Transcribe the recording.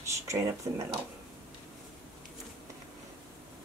Straight up the middle.